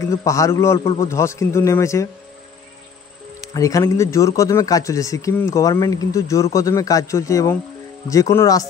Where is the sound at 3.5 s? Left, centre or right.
Centre.